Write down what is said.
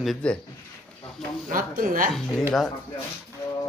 Dedi de. Ne yaptın lan? Ne lan?